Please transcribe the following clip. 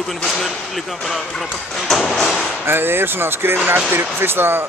Fannst mér líka bara frábær. En þið eru svona skrefinu eftir fyrsta.